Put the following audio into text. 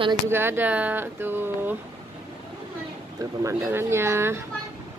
Sana juga ada tuh. Tuh pemandangannya.